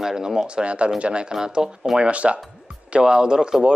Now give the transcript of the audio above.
えるのもそれに当たるんじゃないかなと思いました。今日は驚くとボー